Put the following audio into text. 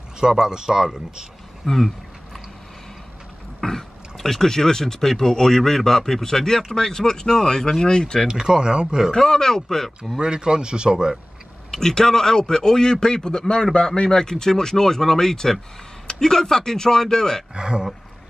Sorry about the silence. It's because you listen to people or you read about people saying, do you have to make so much noise when you're eating? You can't help it. You can't help it. I'm really conscious of it. You cannot help it. All you people that moan about me making too much noise when I'm eating, you go fucking try and do it.